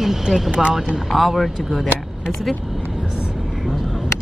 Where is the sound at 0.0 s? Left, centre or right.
Centre.